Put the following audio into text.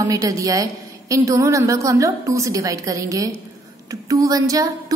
Denominator दिया है, इन दोनों नंबर को हम लोग 2 से डिवाइड करेंगे तो 2 1 जा 2।